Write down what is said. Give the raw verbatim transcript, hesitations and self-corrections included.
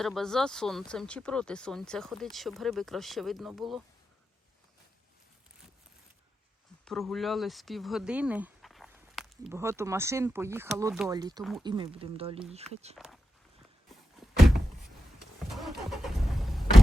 Треба за сонцем чи проти сонця ходити, щоб гриби краще видно було. Прогуляли з півгодини. Багато машин поїхало далі, тому і ми будемо далі їхати.